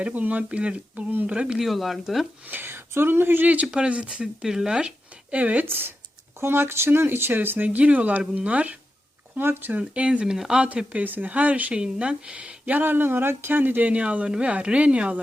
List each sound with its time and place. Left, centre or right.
0.1 s speech: right
1.5 s speech: centre
2.5 s speech: right; by 4.9 s centre
5.3 s speech: right
5.6 s speech: right
9.4 s speech: right
9.9 s speech: centre
10.9 s speech: right
12.8 s speech: right; by 15.2 s centre